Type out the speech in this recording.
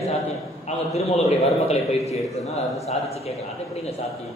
சாத்தியம்? அவங்க திருமூலருடைய வர்மக்கலை பயிற்சி எடுத்ததுன்னா அதை வந்து சாதிச்சு கேட்கலாம். அது எப்படிங்க சாத்தியம்?